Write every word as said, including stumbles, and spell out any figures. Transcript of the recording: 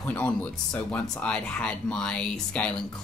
Point onwards. So once I'd had my scale and